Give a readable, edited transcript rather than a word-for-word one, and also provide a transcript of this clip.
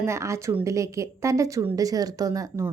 ആ ചുണ്ടിലേക്ക് തന്റെ ചുണ്ട് ചേർത്തൊന്ന്.